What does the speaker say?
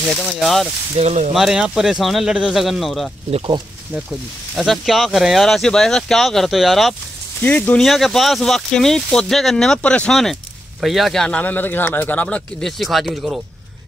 खेत में यार। देख लो यार। हमारे यहाँ परेशान है, लड़ जैसा गन्ना हो रहा है। देखो। देखो जी, ऐसा क्या करें यार आसिफ भाई, ऐसा क्या करते हो यार आप कि दुनिया के पास वाकई में पौधे करने में परेशान है। भैया क्या नाम है, मैं तो किसान भाई कह रहा अपना देसी खाद यूज करो।